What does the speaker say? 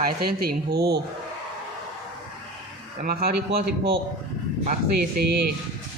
ลายเส้นสีชมพู จะมาเข้าที่ขั้ว16ปลั๊ก 4C